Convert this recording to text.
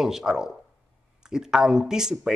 At all. It anticipates.